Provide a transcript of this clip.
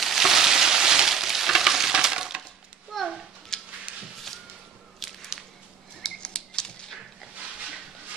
Whoa.